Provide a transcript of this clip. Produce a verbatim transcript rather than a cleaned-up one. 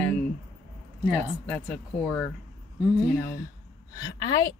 And Yeah. that's that's a core, Mm-hmm. you know. I.